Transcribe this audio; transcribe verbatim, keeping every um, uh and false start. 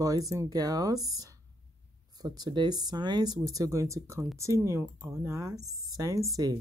Boys and girls, for today's science, we're still going to continue on our senses.